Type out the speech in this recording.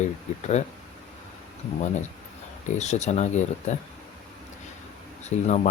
ಇಟ್ಟರೆ ತುಂಬಾ ಟೇಸ್ಟ್ ಚೆನ್ನಾಗೇ ಇರುತ್ತೆ. ಸೊ ಇಲ್ಲಿ ನಾವು.